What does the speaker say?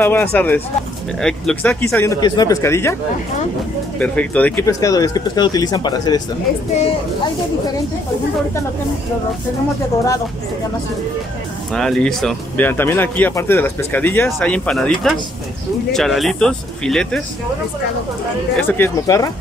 Hola, buenas tardes. Lo que está aquí saliendo aquí es una pescadilla. Ajá. Perfecto. ¿De qué pescado es? ¿Qué pescado utilizan para hacer esto? Hay de diferentes. Por ejemplo, ahorita lo tenemos de dorado, se llama así. Ah, listo. Vean, también aquí, aparte de las pescadillas, hay empanaditas, charalitos, filetes. Pescado. ¿Esto qué es, mojarra?